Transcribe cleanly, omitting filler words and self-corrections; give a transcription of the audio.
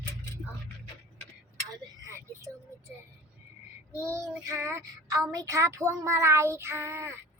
เอาไปหาพี่ส้มไม่เจอ นี่นะคะ เอาไหมคะพวงมาลัยค่ะ